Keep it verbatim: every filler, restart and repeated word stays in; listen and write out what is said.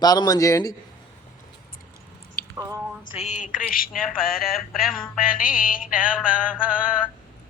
ప్రారంభం చేయండి. ఓం శ్రీకృష్ణ పరబ్రహ్మణే నమః.